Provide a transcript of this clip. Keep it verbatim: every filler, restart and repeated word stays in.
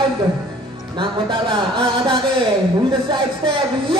Ng Kotara, aatake with a side step.